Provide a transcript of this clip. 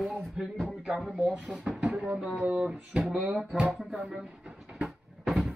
Bruger nogle penge på min gamle mor, så køber jeg noget chokolade og kaffe en gang imellem.